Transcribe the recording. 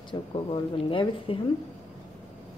Choco ball बन गया। अब इसे हम।